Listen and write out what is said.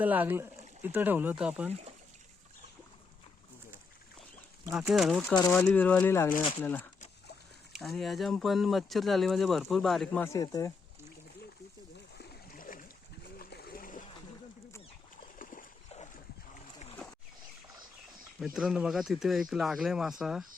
लागलं इथं ठेवलं होतं आपण. बाकी सर्व करवाली बिरवाली लागले आपल्याला. आणि याच्या पण मच्छर झाली म्हणजे भरपूर बारीक मासे येत आहे. मित्रांनो बघा, तिथे एक लागलाय मासा.